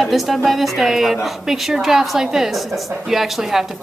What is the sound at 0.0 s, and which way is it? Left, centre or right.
Speech, centre.